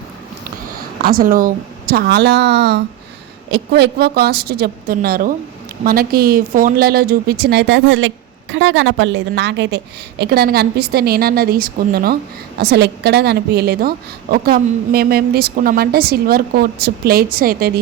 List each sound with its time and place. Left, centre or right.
1.0 s a woman's voice: right